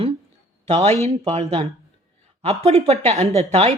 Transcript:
தாயின் பால்தான். அப்படிப்பட்ட அந்த தாய்.